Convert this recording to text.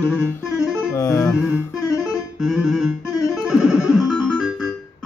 (no speech)